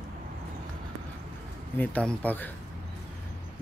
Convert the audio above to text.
Ini tampak.